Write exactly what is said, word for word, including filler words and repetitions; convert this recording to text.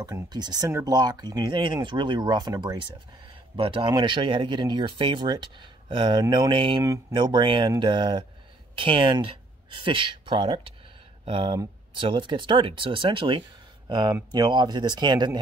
Broken piece of cinder block. You can use anything that's really rough and abrasive. But I'm gonna show you how to get into your favorite uh, no-name, no brand uh, canned fish product. Um, so let's get started. So essentially, um, you know, obviously this can doesn't